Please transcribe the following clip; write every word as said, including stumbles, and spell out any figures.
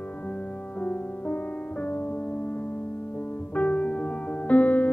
(no speech)